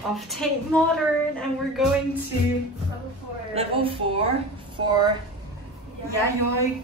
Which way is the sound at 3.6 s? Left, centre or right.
Centre.